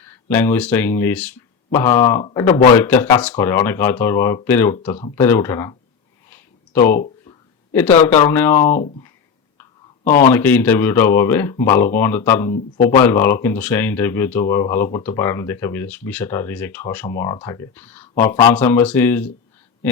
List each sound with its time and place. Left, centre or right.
0.3 s speech: centre
6.7 s speech: centre
10.3 s speech: centre
12.5 s speech: left
13.0 s speech: centre